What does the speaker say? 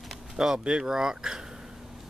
Oh, big rock.